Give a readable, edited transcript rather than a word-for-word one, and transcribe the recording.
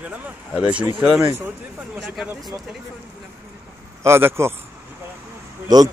Ah ben, je l'écris à la main. Sur le téléphone, moi j'ai pas d'imprimante. Téléphone, vous l'imprimez pas. Ah d'accord. Donc.